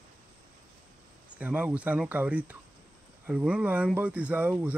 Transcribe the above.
Se llama gusano cabrito. Algunos lo han bautizado gusano.